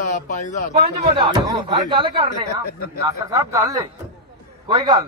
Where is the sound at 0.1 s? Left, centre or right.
Left.